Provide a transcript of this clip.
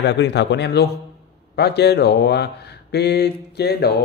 Vào cái điện thoại của anh em luôn. Có chế độ, cái chế độ.